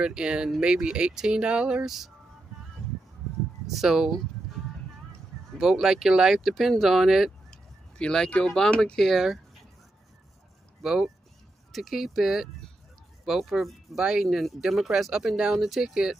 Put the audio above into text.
And maybe $18. So vote like your life depends on it. If you like your Obamacare, vote to keep it. Vote for Biden and Democrats up and down the ticket.